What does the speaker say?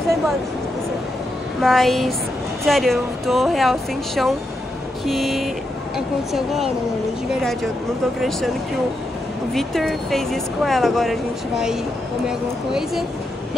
Vai embora, mas, sério, eu tô real sem chão que aconteceu com a Ana, mano. De verdade, eu não tô acreditando que o Vitor fez isso com ela. Agora a gente vai comer alguma coisa.